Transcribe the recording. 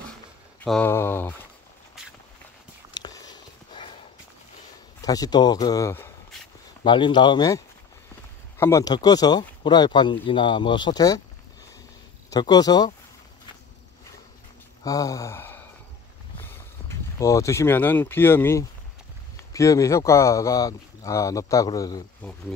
다시 또 말린 다음에 한번 덮어서 후라이팬이나 뭐 솥에 덮어서 드시면은 비염이 효과가 높다 그러합니다.